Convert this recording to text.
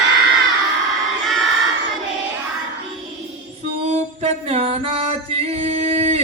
सुप्त ज्ञानाची.